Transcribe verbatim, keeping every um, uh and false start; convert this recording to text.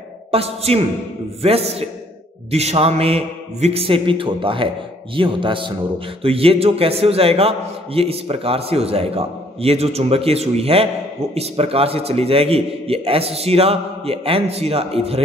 पश्चिम waste दिशा में विक्षेपित होता है। ये होता है स्नो रूल। तो ये जो कैसे हो जाएगा, ये इस प्रकार से हो जाएगा। ये जो चुंबकीय सुई है वो इस प्रकार से चली जाएगी, ये एस सिरा, ये एन सिरा इधर।